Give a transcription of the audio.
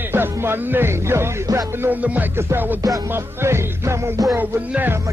That's my name, yo. Rapping on the mic is how I got my fame. Now I'm world renowned.